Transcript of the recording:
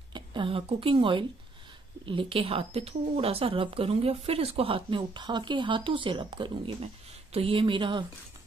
Cooking oil लेके हाथ पे थोड़ा सा रब करूंगी और फिर इसको हाथ में उठा के हाथों से रब करूंगी मैं। तो ये मेरा।